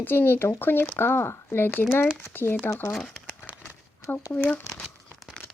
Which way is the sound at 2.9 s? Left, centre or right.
Centre.